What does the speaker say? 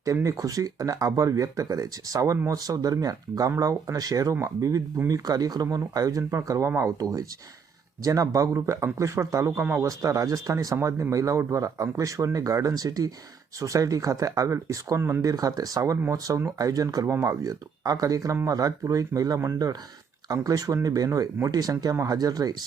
તેમની ખુશી અને આભાર વ્યક્ત કરે છે. સાવન મહોત્સવ દરમિયાન ગામડાઓ અને શહેરોમાં વિવિધ ભૂમિ કાર્યક્રમોનું આયોજન પણ કરવામાં આવતું હોય છે, જેના ભાગરૂપે અંકલેશ્વર તાલુકામાં વસતા રાજસ્થાની સમાજની મહિલાઓ દ્વારા અંકલેશ્વરની garden city society ખાતે આવેલ ઇસ્કોન મંદિર ખાતે સાવન મહોત્સવનું આયોજન કરવામાં આવ્યું હતું. આ કાર્યક્રમમાં રાજપુરોહિત મહિલા મંડળ અંકલેશ્વરની બહેનોએ મોટી સંખ્યામાં હાજર રહી.